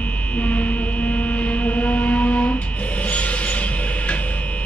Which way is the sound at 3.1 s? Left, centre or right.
Left.